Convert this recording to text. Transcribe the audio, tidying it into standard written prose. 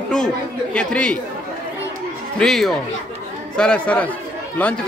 2 કે 3? 3. ઓ, સરસ સરસ. લંચ.